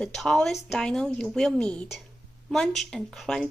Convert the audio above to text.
The tallest dino you will meet. Munch and crunch.